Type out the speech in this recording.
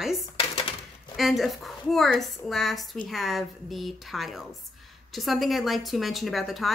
And of course, last we have the tiles. Just something I'd like to mention about the tiles.